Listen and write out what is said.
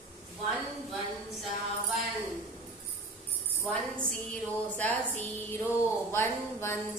1 1 za 1, 1 0 za 0, 1 1.